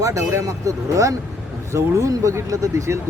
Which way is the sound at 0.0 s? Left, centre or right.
Right.